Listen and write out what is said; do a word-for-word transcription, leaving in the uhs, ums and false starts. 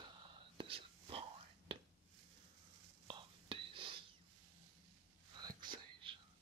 That is a point of this relaxation.